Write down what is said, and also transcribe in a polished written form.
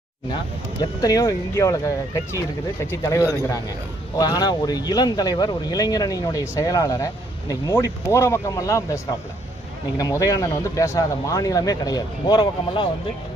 எத்தனையோ இந்தியாவில் கட்சி இருக்குது, கட்சி தலைவர் இருக்கிறாங்க. ஆனால் ஒரு இளம் தலைவர், ஒரு இளைஞரணியினுடைய செயலாளரை இன்னைக்கு மோடி போகிற பக்கமெல்லாம் பேசுகிறாப்புல. இன்னைக்கு நம்ம உதயானன் வந்து பேசாத மாநிலமே கிடையாது. போகிற பக்கமெல்லாம் வந்து.